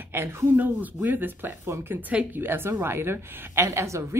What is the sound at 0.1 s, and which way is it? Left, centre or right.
Speech, right.